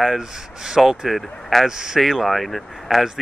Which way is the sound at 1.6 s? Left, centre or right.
Centre.